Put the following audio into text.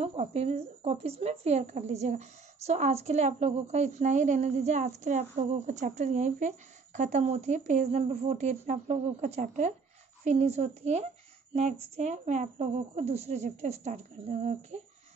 Copies में fair कर लीजिएगा। सो आज के लिए आप लोगों का इतना ही रहने दीजिए। आज के लिए आप लोगों का चैप्टर यहीं पे ख़त्म होती है। पेज नंबर 48 में आप लोगों का चैप्टर फिनिश होती है। नेक्स्ट है मैं आप लोगों को दूसरे चैप्टर स्टार्ट कर दूँगा। ओके।